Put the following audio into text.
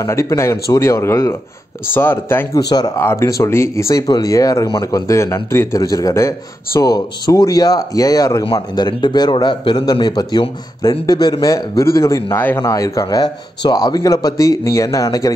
நடிப்பு நாயகன் சூர்யா அவர்கள் sir thank you sir அப்படின்னு சொல்லி இசைப்புயல் ஏஆர் ரஹ்மானுக்கு வந்து நன்றியை தெரிவிச்சிருக்காரு. ஸோ சூர்யா, ஏஆர் ரஹ்மான் இந்த ரெண்டு பேரோட பெருந்தன்மையை பற்றியும் ரெண்டு பேருமே விருதுகளின் நாயகனாக இருக்காங்க. ஸோ அவங்கள பற்றி நீங்கள் என்ன நினைக்கிறீங்க?